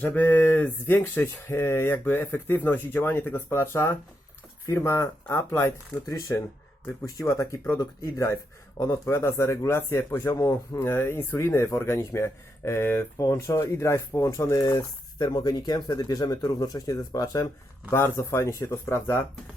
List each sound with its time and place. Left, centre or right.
0.0 s speech: left
4.6 s speech: left
5.3 s speech: left
10.2 s speech: left
13.1 s speech: left
13.6 s speech: left
14.6 s speech: left
15.2 s speech: left
17.9 s speech: left